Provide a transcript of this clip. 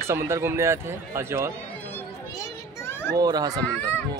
समुंदर घूमने आए थे हजौल, वो रहा समुंदर वो।